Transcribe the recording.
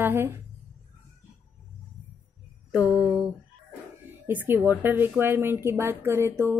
है। तो इसकी वाटर रिक्वायरमेंट की बात करें तो